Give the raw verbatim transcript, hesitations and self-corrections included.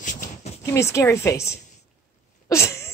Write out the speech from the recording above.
Give me a scary face.